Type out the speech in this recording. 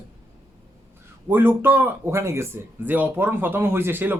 ওই লোকটা ওখানে গেছে, যে অপহরণ প্রথম হয়েছে সেই লোক।